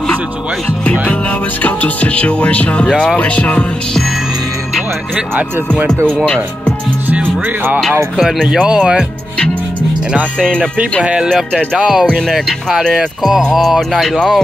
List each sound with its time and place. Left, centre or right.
1.6 s speech: left
6.2 s speech: left
7.2 s speech: right
8.2 s speech: centre
8.5 s speech: right
11.3 s speech: centre
11.8 s speech: centre